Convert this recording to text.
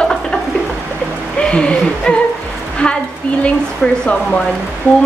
Had feelings for someone whom